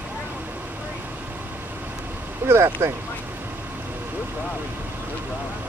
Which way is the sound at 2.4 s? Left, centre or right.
Right.